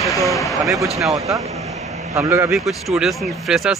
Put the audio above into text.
तो हमें कुछ ना होता। हम लोग अभी कुछ स्टूडेंट्स फ्रेशर्स।